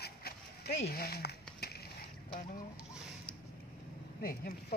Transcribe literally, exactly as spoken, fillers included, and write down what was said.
Pi. Kơ nó. Này, hiam.